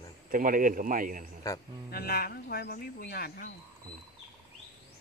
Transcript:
จังมาได้เอิ้นเขามาอีกนั่น ครับ นั่นล่ะ มันค่อยบ่มีผู้ญาติเฮา